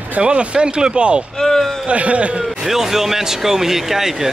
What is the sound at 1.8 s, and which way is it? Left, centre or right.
Speech, right.